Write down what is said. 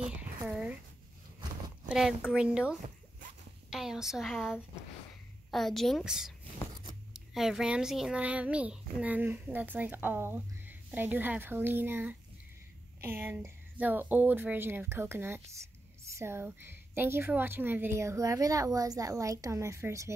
Her. But I have Grindle. I also have Jinx. I have Ramsey, and then I have me. And then that's like all. But I do have Helena and the old version of Coconuts. So thank you for watching my video. Whoever that was that liked on my first video.